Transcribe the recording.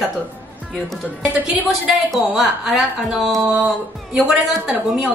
たということで、切り干し大根は汚れがあったらゴミを。